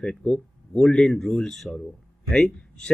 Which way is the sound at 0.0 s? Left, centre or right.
Centre.